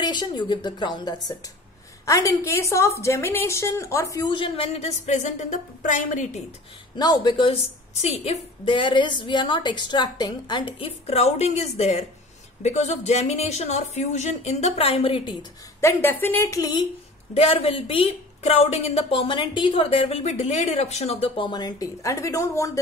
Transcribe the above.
You give the crown, that's it. And in case of gemination or fusion, when it is present in the primary teeth. Now, because see, if there is, we are not extracting, and if crowding is there because of gemination or fusion in the primary teeth, then definitely there will be crowding in the permanent teeth, or there will be delayed eruption of the permanent teeth, and we don't want